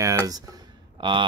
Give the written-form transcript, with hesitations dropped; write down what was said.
Has